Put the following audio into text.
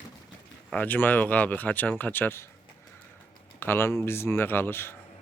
Acıma yok abi. Kaçan kaçar. Kalan bizimle kalır.